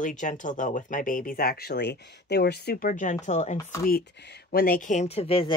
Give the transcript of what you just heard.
Really gentle though with my babies, actually. They were super gentle and sweet when they came to visit.